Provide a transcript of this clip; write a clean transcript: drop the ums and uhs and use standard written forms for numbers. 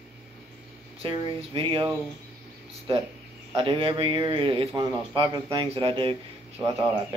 series videos that I do every year. It's one of the most popular things that I do, so I thought I'd